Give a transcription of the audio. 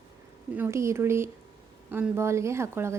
ನೋಡಿ, ಈರುಳ್ಳಿ ಒಂದು ಬೌಲ್ಗೆ ಹಾಕ್ಕೊಳಕ.